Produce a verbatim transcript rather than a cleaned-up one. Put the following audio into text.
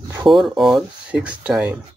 four or six time.